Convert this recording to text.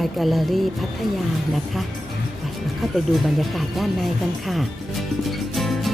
แกลเลอรี่พัทยานะคะ ไปเราเข้าไปดูบรรยากาศด้านในกันค่ะ